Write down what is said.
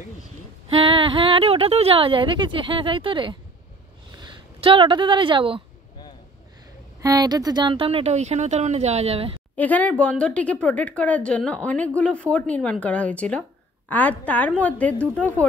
হ্যাঁ হ্যাঁ, আরে ওটাতেও যাওয়া যায় দেখেছি। হ্যাঁ তাই তো রে, চল ওটাতে তাহলে যাবো। হ্যাঁ এটা তো জানতাম না, এটা ওইখানেও তার মানে যাওয়া যাবে। এখানের বন্দরটিকে প্রোটেক্ট করার জন্য অনেকগুলো ফোর্ট নির্মাণ করা হয়েছিল, আর তার মধ্যে দুটো ফোর্ট।